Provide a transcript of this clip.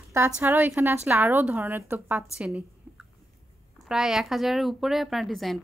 তাছাড়াও এখানে আসলে আরও ধরনের তো পাচ্ছেনই, প্রায় 1000-এর উপরে আপনার ডিজাইন।